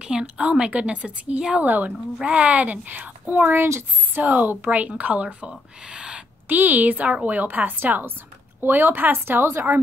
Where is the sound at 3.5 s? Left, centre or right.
Right.